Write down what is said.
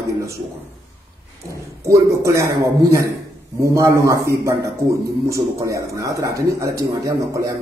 jelu la suwo kono. Kuwolu be koleyaariŋ, a muɲariŋ. Moo maŋ a loŋ a fee banta ko ɲiŋ musoo be koleyaa le kono. A ye a tara ate niŋ Ala teema, ate ye a loŋ koleyaa